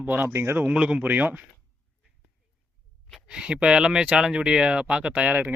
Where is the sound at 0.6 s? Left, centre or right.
Right.